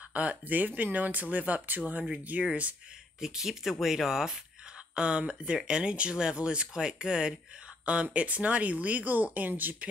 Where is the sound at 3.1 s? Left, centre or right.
Centre.